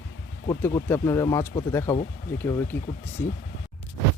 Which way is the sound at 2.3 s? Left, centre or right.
Centre.